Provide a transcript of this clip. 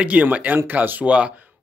Rage ma 'yan kasuwa.